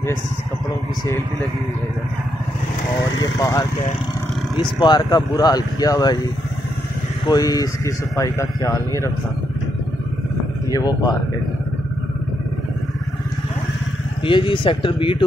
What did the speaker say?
ये कपड़ों की सेल भी लगी हुई है इधर। और ये पार्क है, इस पार्क का बुरा हाल किया हुआ है जी, कोई इसकी सफाई का ख्याल नहीं रखता। ये वो पार्क है जी। ये जी सेक्टर B2।